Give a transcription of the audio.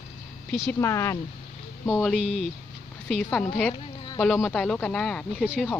พิชิตมาร โมลีศรีสันเพชร บรมไตรโลกนาถนี่คือชื่อของ